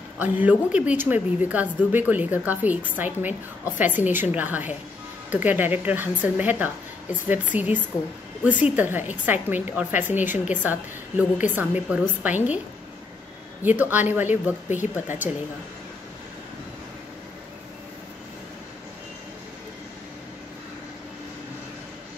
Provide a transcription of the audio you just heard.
और लोगों के बीच में भी विकास दुबे को लेकर काफ़ी एक्साइटमेंट और फैसिनेशन रहा है। तो क्या डायरेक्टर हंसल मेहता इस वेब सीरीज़ को उसी तरह एक्साइटमेंट और फैसिनेशन के साथ लोगों के सामने परोस पाएंगे? ये तो आने वाले वक्त पे ही पता चलेगा।